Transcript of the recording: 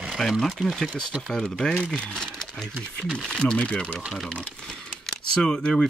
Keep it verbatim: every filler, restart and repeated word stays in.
I am not gonna take this stuff out of the bag. I refuse. No, maybe I will. I don't know. So there we've